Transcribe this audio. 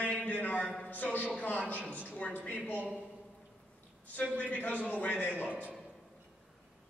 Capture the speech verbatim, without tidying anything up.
In our social conscience towards people simply because of the way they looked.